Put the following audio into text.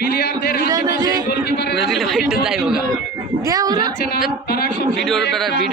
প্লেয়ারদের আশেপাশে, গোলকিপারের ঘুরে দিলে ভাই একটু যাইবো গা। যাচ্ছে না তারা সব। ভিডিওর।